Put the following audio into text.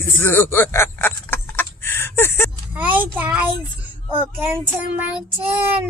Hi guys, welcome to my channel.